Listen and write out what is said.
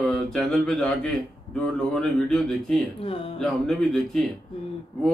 Channel पे जाके जो लोगों ने वीडियो देखी है या हमने भी देखी है, वो।